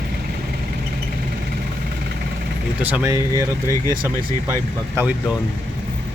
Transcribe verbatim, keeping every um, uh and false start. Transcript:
Dito sa may A. Rodriguez, sa may C five, pagtawid doon.